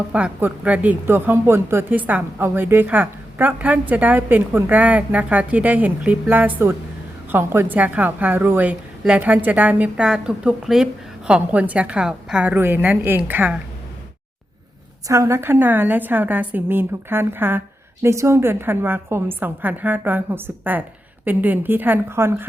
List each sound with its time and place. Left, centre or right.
0.1 s a woman's voice: right
1.0 s a woman's voice: right
1.9 s a woman's voice: right
2.4 s a woman's voice: right
2.8 s a woman's voice: right
6.6 s a woman's voice: right
7.8 s a woman's voice: right
10.0 s a woman's voice: centre
11.3 s a woman's voice: right
12.5 s a woman's voice: right
15.0 s a woman's voice: right
18.0 s a woman's voice: right
22.1 s a woman's voice: right